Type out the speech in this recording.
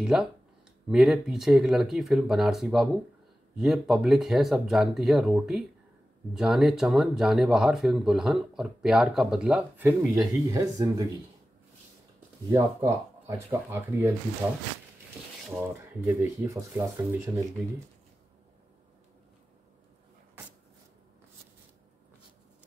मेरे पीछे एक लड़की फिल्म बनारसी बाबू, ये पब्लिक है सब जानती है रोटी, जाने चमन जाने बाहर फिल्म दुल्हन और प्यार का बदला फिल्म यही है ज़िंदगी। ये आपका आज का आखिरी एलपी था। और ये देखिए first class condition LP की।